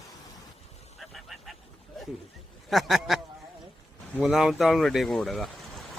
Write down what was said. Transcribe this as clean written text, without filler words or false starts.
മൂന്നാമത്തെ ആളും റെഡി ആയിക്കോളൂ. അതാ.